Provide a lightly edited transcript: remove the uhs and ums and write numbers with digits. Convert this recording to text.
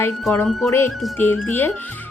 গরম করে একটু তেল দিয়ে।